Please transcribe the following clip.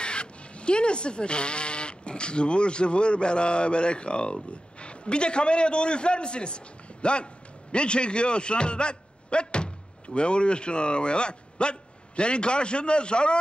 Gene sıfır. 0-0 berabere kaldı. Bir de kameraya doğru üfler misiniz? Lan ne çekiyorsunuz lan? Lan! Ne vuruyorsun arabaya lan? Lan senin karşında sarhoş.